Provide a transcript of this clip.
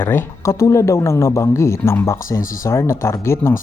Katulad daw ng nabanggit ng vaccine si Czar na target ng